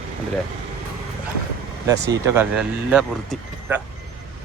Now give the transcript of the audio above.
കണ്ടില്ലേ? അല്ല, സീറ്റൊക്കെ നല്ല വൃത്തി.